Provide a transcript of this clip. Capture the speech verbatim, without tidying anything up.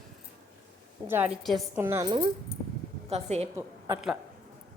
జాడిచ్చేసుకున్నాను కాసేపు అట్లా.